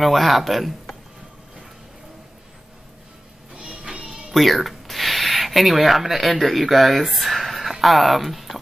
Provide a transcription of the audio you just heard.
Know what happened. Weird. Anyway, I'm going to end it, you guys.